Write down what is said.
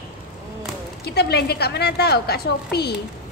Kita belanja kat mana tahu? Kat Shopee.